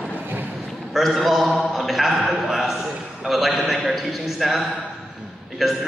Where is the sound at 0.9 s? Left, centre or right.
Centre.